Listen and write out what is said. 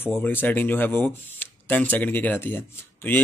4 वाली सेटिंग जो है वो 10 सेकंड की कहलाती है। तो ये।